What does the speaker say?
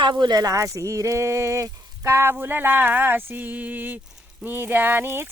बुललासी रे, का बुललासी निद्यानी.